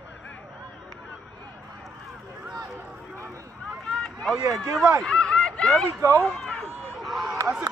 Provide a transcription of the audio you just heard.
Oh, yeah, get right. There we go. That's a